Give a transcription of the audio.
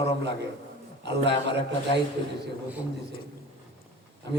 লাগে। আল্লাহ আমার একটা দায়িত্ব দিছে, হুকুম দিছে। আমি।